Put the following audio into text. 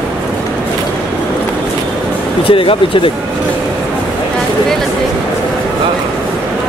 पीछे देखा, पीछे देख।